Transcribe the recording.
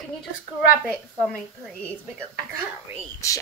Can you just grab it for me, please? Because I can't reach.